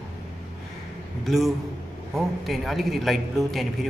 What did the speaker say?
Blue हो, त्यहाँदेखि अलिकति लाइट ब्लू, त्यहाँदेखि फेरि।